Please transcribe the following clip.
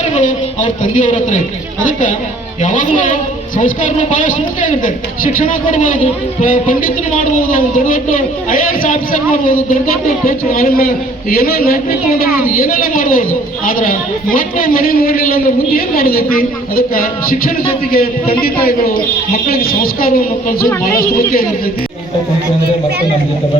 ಅವ್ರ ತಂದೆಯವ್ರ ಹತ್ರ ಐತಿ. ಅದಕ್ಕೆ ಯಾವಾಗಲೂ ಸಂಸ್ಕಾರನು ಬಹಳಷ್ಟು ಮುಖ್ಯ ಆಗಿರ್ತದೆ. ಶಿಕ್ಷಣ ಕೊಡ್ಬೋದು, ಪಂಡಿತರು ಮಾಡ್ಬೋದು, ಅವ್ನು ದೊಡ್ಡ ದೊಡ್ಡ IAS officer ಮಾಡ್ಬೋದು, ದೊಡ್ಡ ದೊಡ್ಡ ಕೋಚ್ ಅವನ್ನ ಏನೋ ನೌಕರಿ ತಗೊಂಡೋಗ್ಬೋದು, ಏನೆಲ್ಲ ಮಾಡ್ಬೋದು. ಆದ್ರ ಮಕ್ಕಳು ಮನೆ ನೋಡ್ಲಿಲ್ಲ ಅಂದ್ರೆ ಮುಂದೆ ಏನ್ ಮಾಡೋದೈತಿ? ಅದಕ್ಕೆ ಶಿಕ್ಷಣ ಜೊತೆಗೆ ತಂದೆ ತಾಯಿಗಳು ಮಕ್ಕಳಿಗೆ ಸಂಸ್ಕಾರವನ್ನು ಕಲಿಸೋದು ಬಹಳಷ್ಟು ಮುಖ್ಯ ಆಗಿರ್ತೈತಿ. ಅಂತ ಕುಂತು ಅಂದ್ರೆ ಮತ್ತೆ ನಮ್ಮ ಜೊತೆ.